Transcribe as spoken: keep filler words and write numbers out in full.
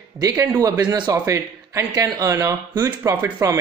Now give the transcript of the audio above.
They can do a business of it and can earn a huge profit from it.